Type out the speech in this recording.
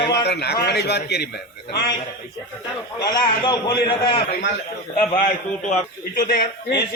નાખવાની જ વાત કરી મેં. પેલા અગાઉ ખોલી નતા. એ ભાઈ, તું તો 75, 80.